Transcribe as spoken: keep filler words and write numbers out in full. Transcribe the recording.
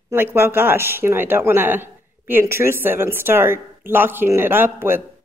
I'm like, well, gosh, you know, I don't wanna be intrusive and start locking it up with